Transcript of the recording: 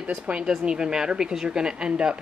At this point, it doesn't even matter because you're going to end up